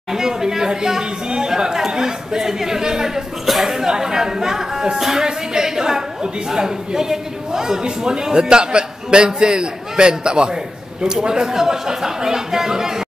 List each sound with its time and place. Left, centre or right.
0.1 s speech: centre
3.4 s speech: centre
3.7 s speech: centre
5.2 s a sound: right
6.5 s a man's voice: right